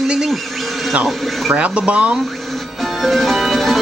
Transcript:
Ding, ding. Now, grab the bomb.